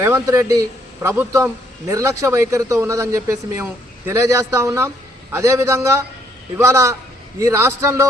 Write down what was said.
రేవంత్ రెడ్డి ప్రభుత్వం నిర్లక్ష్య వైఖరితో ఉన్నదని చెప్పేసి మేము తెలియజేస్తూ ఉన్నాం. అదేవిధంగా ఇవాళ ఈ రాష్ట్రంలో